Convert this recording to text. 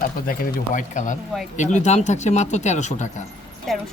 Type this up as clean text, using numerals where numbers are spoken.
তারপর দেখেন এই যে হোয়াইট কালার, এগুলির দাম থাকছে মাত্র 1300 টাকা। 1300।